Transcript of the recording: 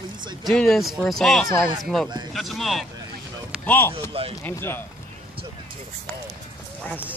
Do this for a second so I can smoke. Catch them all. Ball.